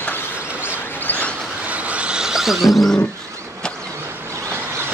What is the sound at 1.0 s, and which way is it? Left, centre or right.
Vehicle, left.